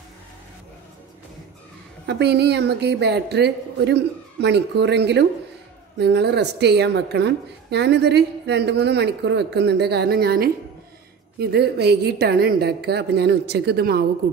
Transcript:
അപ്പോൾ ഇനി നമുക്ക് ഈ ബാറ്റർ ഒരു മണിക്കൂറെങ്കിലും നിങ്ങൾ റെസ്റ്റ് ചെയ്യാൻ വെക്കണം. ഞാനിതൊരു 2-3 മണിക്കൂർ വെക്കുന്നുണ്ട്. കാരണം ഞാൻ ഇത് വൈകിട്ടാണ് ഉണ്ടാക്കുക. അപ്പോൾ ഞാൻ ഉച്ചക്ക് ഇത് മാവ്